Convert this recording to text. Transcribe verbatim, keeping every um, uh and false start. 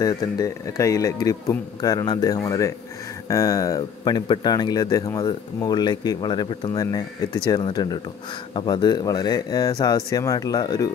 അദ്ദേഹത്തിന്റെ കയ്യിലെ ഗ്രിപ്പും കാരണം അദ്ദേഹം വളരെ പണിപ്പെട്ടാണെങ്കിൽ അദ്ദേഹം അത് മുകളിലേക്ക് വളരെ പെട്ടെന്ന് തന്നെ എത്തിച്ചേർന്നിട്ടുണ്ട് കേട്ടോ. അപ്പോൾ അത് വളരെ സാഹസികമായിട്ടുള്ള ഒരു.